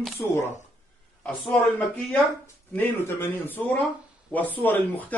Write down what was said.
سورة. السور المكية 82 سورة، والسور المختلفة.